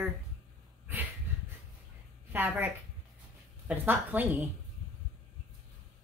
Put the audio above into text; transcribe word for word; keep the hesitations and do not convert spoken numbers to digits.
Fabric, but it's not clingy.